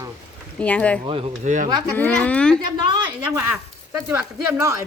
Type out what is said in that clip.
นี่ยังเฮ้ย โอ้ยหกเทียม ว่ากระเทียมกระเทียมน้อยยังว่าก็จะว่ากระเทียมน้อย